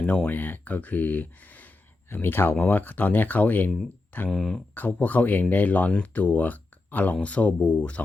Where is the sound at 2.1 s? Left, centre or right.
Left.